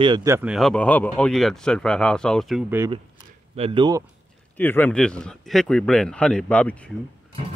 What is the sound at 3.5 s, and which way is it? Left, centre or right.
Speech, right.